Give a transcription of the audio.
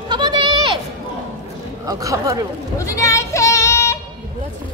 가버디! 아, 가발을. 우진이 화이팅!